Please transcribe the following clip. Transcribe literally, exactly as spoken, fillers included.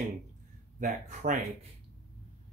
That crank.